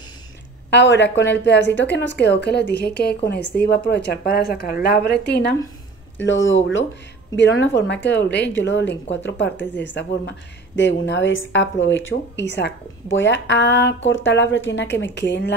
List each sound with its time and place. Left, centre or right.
0.7 s a woman's voice: left